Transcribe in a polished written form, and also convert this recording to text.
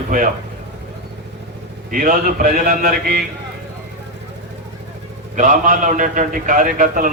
పోయాం. ఈరోజు ప్రజలందరికీ, గ్రామాల్లో ఉండేటువంటి కార్యకర్తలు.